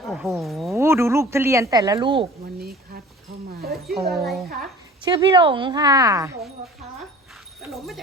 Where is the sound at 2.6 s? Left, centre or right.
Right.